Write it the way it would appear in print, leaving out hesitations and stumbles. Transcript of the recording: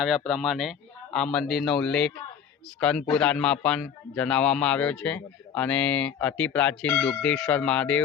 આવ્યા પ્રમાણે આ મંદિરનો ઉલ્લેખ સ્કંદ પુરાણમાં પણ જણાવવામાં આવ્યો છે અને અતિ પ્રાચીન દુગ્ધેશ્વર મહાદેવ.